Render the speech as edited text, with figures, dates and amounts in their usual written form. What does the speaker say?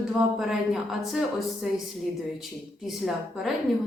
Два передня, а це ось цей слідуючий. Після переднього.